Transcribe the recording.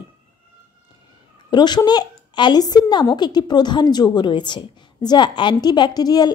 রসুনে allicin নামক একটি প্রধান যৌগ রয়েছে, যা অ্যান্টিব্যাকটেরিয়াল।